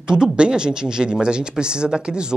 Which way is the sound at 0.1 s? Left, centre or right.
Right.